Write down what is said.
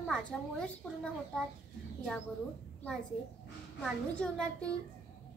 माझ्यामुळेच पूर्ण होतात. यावरून माझे मानवी जीवनातील.